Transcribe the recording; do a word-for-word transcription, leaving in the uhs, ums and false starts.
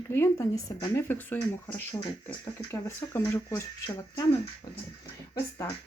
Клієнта, ні себе. Ми фіксуємо хорошо руки. Так як я висока, може, в когось ще локтями виходить. Ось так.